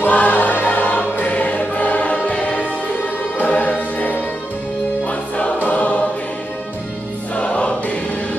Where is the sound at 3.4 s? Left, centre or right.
Left.